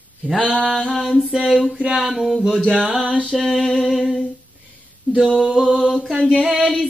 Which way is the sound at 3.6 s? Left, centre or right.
Centre.